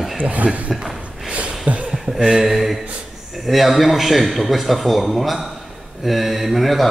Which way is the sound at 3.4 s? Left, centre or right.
Centre.